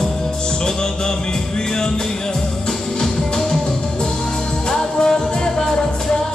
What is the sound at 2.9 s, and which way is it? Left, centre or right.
Music, left.